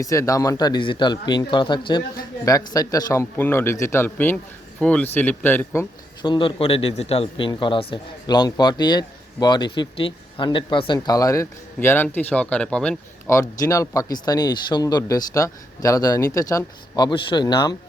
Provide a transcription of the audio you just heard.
নিচে দামানটা digital print করা থাকছে। ব্যাক সাইডটা সম্পূর্ণ ডিজিটাল প্রিন্ট, ফুল স্লিপটা এরকম সুন্দর করে ডিজিটাল প্রিন্ট করা আছে। Long 48, body 50, 100% কালারের গ্যারান্টি সহকারে পাবেন। অরিজিনাল পাকিস্তানি এই সুন্দর ড্রেসটা যারা যারা নিতে চান অবশ্যই নাম।